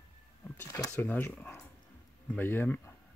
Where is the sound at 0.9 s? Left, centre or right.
Left.